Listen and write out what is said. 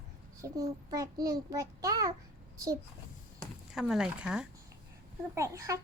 10 1 8 1 8 9 10 ทำอะไรคะ 8 5